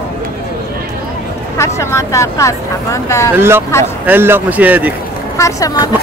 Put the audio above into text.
حرشه معناتها قاصحة معناتها. لا لا ماشي هذيك. حرشه معناتها.